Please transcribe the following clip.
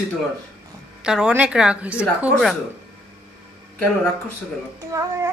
তোমার তার অনেক রাগ হয়েছে, খুব রাগ। কেন রাগ করছো কেন?